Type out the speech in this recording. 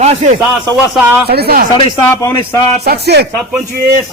600. 6, 6.25. 6.5. 6.5, 6.75. 700. 725.